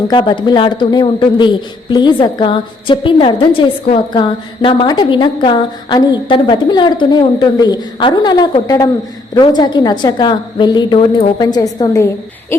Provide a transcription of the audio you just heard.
ఇంకా బతిమిలాడుతూనే ఉంటుంది. ప్లీజ్ అక్క, చెప్పింది అర్థం చేసుకో అక్క, నా మాట వినక్క అని తను బతిమిలాడుతూనే ఉంటుంది. అరుణ్ అలా కొట్టడం రోజాకి నచ్చక వెళ్ళి డోర్ని ఓపెన్ చేస్తుంది.